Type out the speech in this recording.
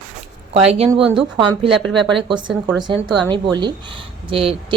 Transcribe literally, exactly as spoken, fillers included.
কয়েকজন বন্ধু form fill আপের ব্যাপারে কোশ্চেন করেছেন, তো আমি বলি যে।